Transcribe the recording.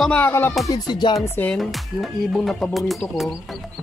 Ito mga kalapatid, si Jansen, yung ibon na paborito ko.